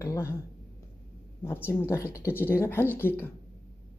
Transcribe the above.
الله، عرفتي من داخل كي كتجي دايرة بحال الكيكه.